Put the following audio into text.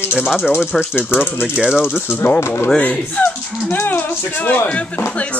Am I the only person who grew up in the ghetto? This is normal to me. No, 6-1. I grew up in a place.